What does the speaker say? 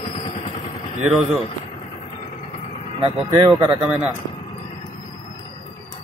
ఈరోజు నాకు ఒకే ఒక రకమైన.